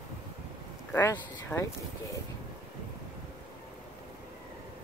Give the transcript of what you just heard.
Grass is hard to dig.